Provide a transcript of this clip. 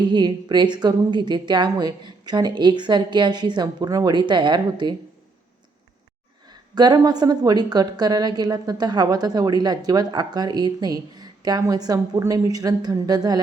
ही press करून घेते, त्यामुळे छान एकसारखी अशी संपूर्ण वडी तयार होते. गरम असतानाच वडी कट करायला गेलात ना तर हवा तसा वडीला अजिबात आकार येत नाही, त्यामुळे संपूर्ण मिश्रण थंड झाल्या.